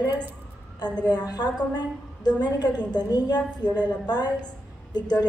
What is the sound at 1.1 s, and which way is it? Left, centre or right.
A woman's voice, left.